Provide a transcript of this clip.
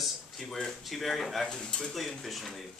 Teaberry acted quickly and efficiently.